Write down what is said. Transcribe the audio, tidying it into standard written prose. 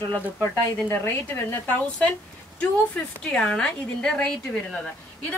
ദുപ്പട്ട. ഇതിന്റെ റേറ്റ് വരുന്നത് 1250 ആണ് ഇതിന്റെ റേറ്റ് വരുന്നത്. ഇത്.